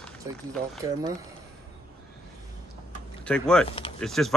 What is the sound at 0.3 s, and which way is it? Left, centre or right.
Speech, centre.